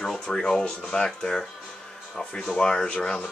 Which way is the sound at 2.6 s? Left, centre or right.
Centre.